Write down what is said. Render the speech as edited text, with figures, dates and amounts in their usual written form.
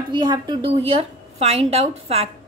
What we have to do here? Find out